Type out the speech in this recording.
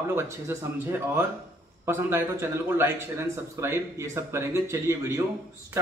आप लोग अच्छे से समझे और पसंद आए तो चैनल को like, share and subscribe ये सब करेंगे। चलिए वीडियो।